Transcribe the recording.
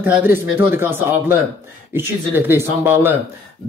Tədris Metodikası adlı 2 cildlik samballı.